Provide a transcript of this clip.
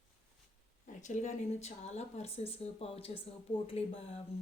యాక్చువల్గా నేను చాలా పర్సెస్, పౌచెస్, పోట్లీ.